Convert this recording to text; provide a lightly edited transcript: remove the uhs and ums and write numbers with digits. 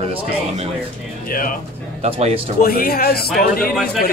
This because of the moon. Yeah. That's why he has to. Well, he has Star Deities, but